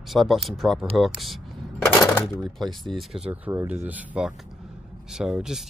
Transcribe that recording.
So I bought some proper hooks. I need to replace these because they're corroded as fuck. So just,